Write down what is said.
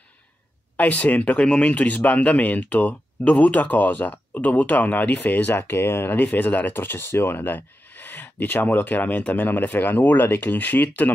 Hai sempre quel momento di sbandamento dovuto a cosa? Dovuto a una difesa che è una difesa da retrocessione, dai. Diciamolo chiaramente, a me non me ne frega nulla dei clean sheet, non